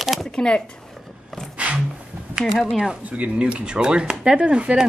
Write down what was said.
That's the Kinect. Here, help me out. So we get a new controller? That doesn't fit on.